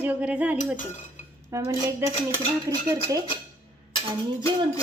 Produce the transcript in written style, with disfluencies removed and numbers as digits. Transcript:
वगैरे झाली होती. मग म्हणलं एक दसमीची भाकरी करते आणि जेवण.